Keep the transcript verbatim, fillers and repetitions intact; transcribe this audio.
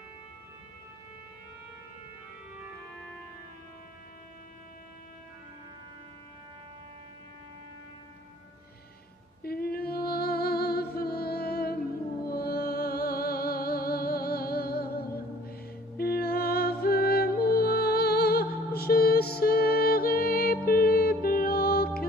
Lave-moi, lave-moi, je serai plus blanc.